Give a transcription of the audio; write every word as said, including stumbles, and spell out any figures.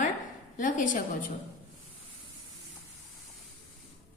પણ લખી શકો છો.